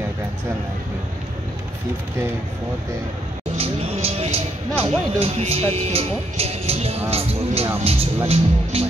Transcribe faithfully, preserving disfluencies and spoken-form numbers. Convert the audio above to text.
I can sell like fifty, forty. Now, why don't you start your own? Uh, for me, I'm lacking of money.